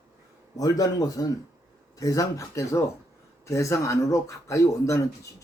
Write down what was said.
멀다는 것은 대상 밖에서 대상 안으로 가까이 온다는 뜻이죠.